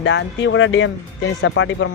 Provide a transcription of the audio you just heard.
Dantiwada dam તેની સપાટી.